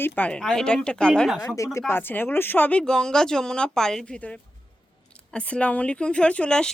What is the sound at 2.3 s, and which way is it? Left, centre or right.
Speech, left.